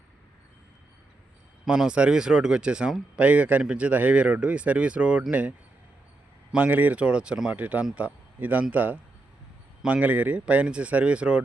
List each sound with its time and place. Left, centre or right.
1.6 s a man's voice: centre
7.5 s a man's voice: right